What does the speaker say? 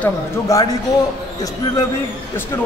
जो गाड़ी को स्पीड में भी स्किड।